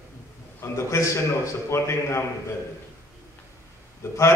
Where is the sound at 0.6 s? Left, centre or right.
Left.